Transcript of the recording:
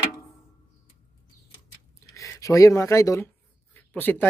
So ayun mga ka-idol, proceed tayo.